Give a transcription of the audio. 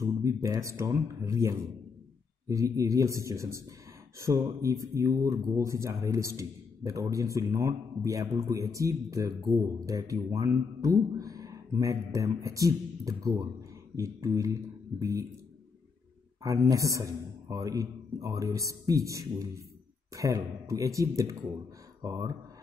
Should be based on real situations. So if your goals is unrealistic, that audience will not be able to achieve the goal that you want to make them achieve the goal. It will be unnecessary, or your speech will fail to achieve that goal, or